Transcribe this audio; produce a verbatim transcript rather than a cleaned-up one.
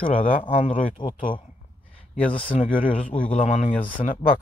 Şurada Android Auto yazısını görüyoruz. Uygulamanın yazısını. Bak.